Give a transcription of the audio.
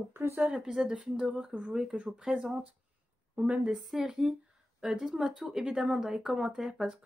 Plusieurs épisodes de films d'horreur que vous voulez que je vous présente, ou même des séries. Dites-moi tout évidemment dans les commentaires parce que